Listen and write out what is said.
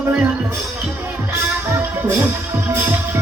อะไรครับ โอ้โห